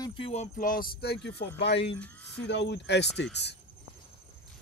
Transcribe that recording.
P1 Plus, thank you for buying Cedarwood Estate.